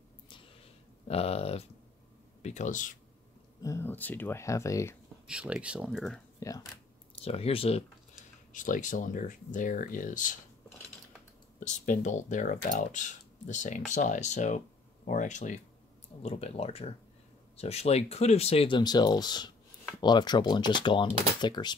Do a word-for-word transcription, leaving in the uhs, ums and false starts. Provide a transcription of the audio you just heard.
Uh, because, uh, let's see, do I have a Schlage cylinder? Yeah. So here's a Schlage cylinder. There is the spindle. They're about the same size, so, or actually a little bit larger. So Schlage could have saved themselves a lot of trouble and just gone with a thicker